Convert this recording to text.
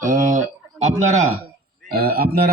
আপনারা।